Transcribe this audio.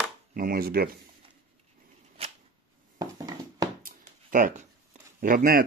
на мой взгляд. Так, родная.